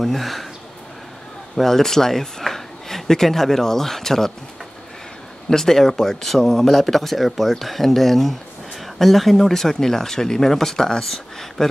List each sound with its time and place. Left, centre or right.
0.0 s speech: centre
1.6 s speech: centre
5.5 s speech: centre